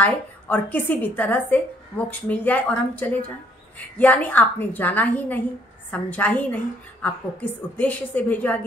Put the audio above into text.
और किसी भी तरह से मोक्ष मिल जाए और हम चले जाएं। यानी आपने जाना ही नहीं, समझा ही नहीं आपको किस उद्देश्य से भेजा।